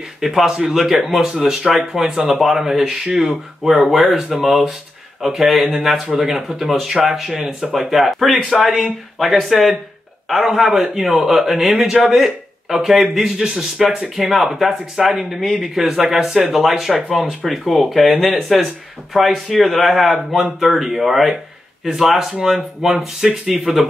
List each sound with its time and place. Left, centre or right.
0.2 s speech: centre
11.7 s speech: centre
12.0 s a man's voice: centre
23.5 s speech: centre